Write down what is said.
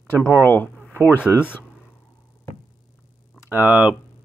Temporal Forces.